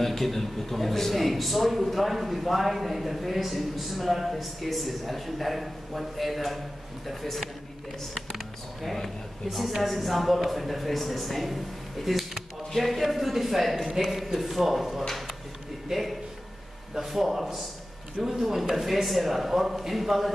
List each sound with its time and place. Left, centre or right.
0.0 s a man's voice: centre
9.8 s a man's voice: centre